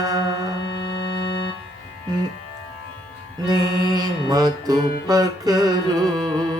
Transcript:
നീ മധു പകരൂ.